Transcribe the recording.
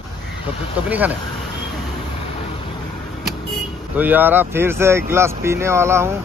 तो फिर तो भी नहीं खाने। तो यार फिर से एक गिलास पीने वाला हूँ।